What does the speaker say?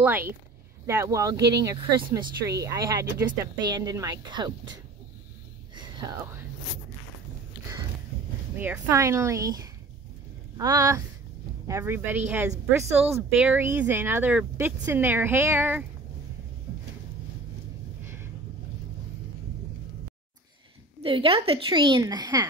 Life that while getting a Christmas tree, I had to just abandon my coat. So we are finally off. Everybody has bristles, berries, and other bits in their hair. We got the tree in the house.